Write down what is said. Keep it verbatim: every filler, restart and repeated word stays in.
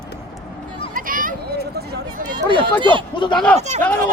빠르게 빨리 뛰어. 우선 나가 나가라고.